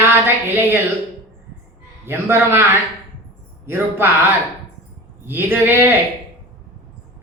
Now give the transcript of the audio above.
நிலையில் எம்பெருமான் இருப்பார். இதுவே.